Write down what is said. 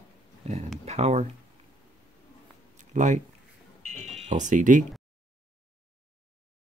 And power, light, LCD.